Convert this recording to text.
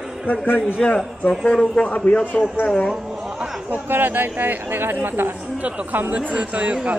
看看一下，走过路过啊，不要错过哦。あ、ここから大体あれが始まった。ちょっと乾物というか。